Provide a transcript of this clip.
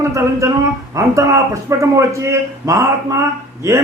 తలంచను. అంతనా పుష్పకము వచ్చి, మహాత్మా,